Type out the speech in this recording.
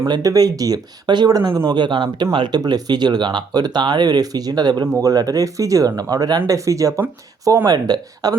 നമ്മളിട്ട് wait ചെയ്യും. പക്ഷേ ഇവിടെ നിങ്ങൾക്ക് നോക്കിയാൽ കാണാൻ പറ്റും മൾട്ടിപ്പിൾ FVGകൾ കാണാം. ഒരു താഴെ ഒരു FVG ഉണ്ട്, അതേപോലെ മുകളിലായിട്ടൊരു FVG കാണും. അവിടെ രണ്ട് FVG അപ്പം ഫോം ആയിട്ടുണ്ട്. അപ്പം.